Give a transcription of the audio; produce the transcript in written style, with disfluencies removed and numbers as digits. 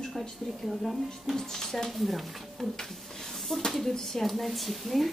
Мешка 4 килограмма 460 грамм. Куртки. Куртки идут все однотипные.